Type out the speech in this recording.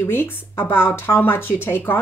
Weeks about how much you take on.